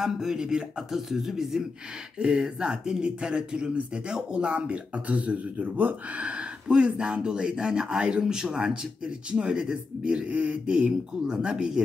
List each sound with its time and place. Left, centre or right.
0.0 s speech: centre